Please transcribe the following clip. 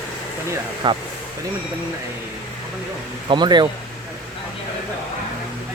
ตัวนี้เหรอครับ ครับ ตัวนี้มันจะเป็นไอ้ common rail คอมมอนเร็ว